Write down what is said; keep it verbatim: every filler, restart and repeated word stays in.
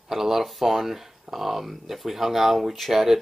Had a lot of fun. Um, if we hung out and we chatted.